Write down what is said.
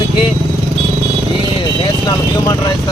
ఈ national human rights.